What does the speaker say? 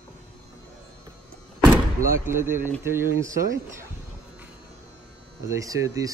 Black leather interior inside. As I said, this